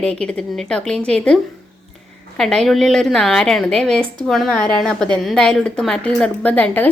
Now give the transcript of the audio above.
റെഡിയാക്കി എടുത്തിട്ടുണ്ട് കേട്ടോ. ക്ലീൻ ചെയ്ത് കണ്ടോ, അതിനുള്ളിലുള്ളൊരു നാരാണിതേ, വേസ്റ്റ് പോണ നാരാണ്. അപ്പോൾ ഇതെന്തായാലും എടുത്ത് മാറ്റൽ നിർബന്ധമാണ് കേട്ടോ.